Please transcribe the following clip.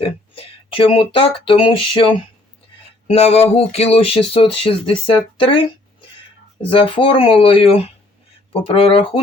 Чому так? Тому що на вагу кіло 663 за формулою по прорахунку.